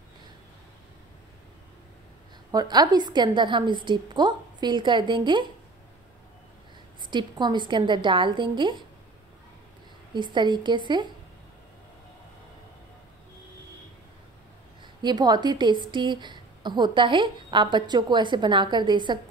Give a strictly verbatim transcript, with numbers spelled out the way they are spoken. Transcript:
और अब इसके अंदर हम इस डिप को फिल कर देंगे। इस डिप को हम इसके अंदर डाल देंगे इस तरीके से। ये बहुत ही टेस्टी होता है, आप बच्चों को ऐसे बनाकर दे सक।